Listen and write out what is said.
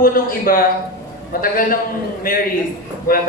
Nung iba, matagal nang married, wala.